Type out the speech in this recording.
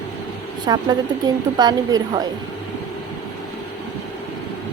শাপলাতে কিন্তু পানি বের হয়।